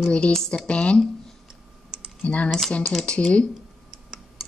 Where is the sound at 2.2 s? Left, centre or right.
Left.